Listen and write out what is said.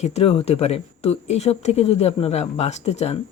ক্ষেত্রেও হতে পারে। তো এইসব থেকে যদি আপনারা বাঁচতে চান,